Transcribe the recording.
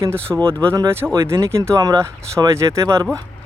কিন্তু শুভ উদ্বোধন রয়েছে, ওই দিনই কিন্তু আমরা সবাই যেতে পারবো।